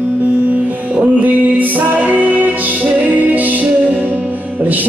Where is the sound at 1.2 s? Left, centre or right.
Right.